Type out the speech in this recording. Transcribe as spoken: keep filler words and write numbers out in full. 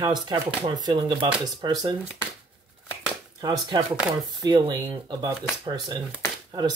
How's Capricorn feeling about this person? How's Capricorn feeling about this person? How does